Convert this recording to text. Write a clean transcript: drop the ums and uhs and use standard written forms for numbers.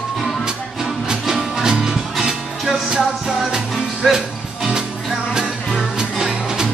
Just outside of Houston, down in Birmingham.